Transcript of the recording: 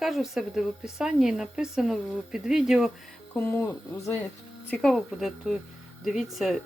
Кажу, все буде в описанні, написано під відео. Кому цікаво буде, то дивіться.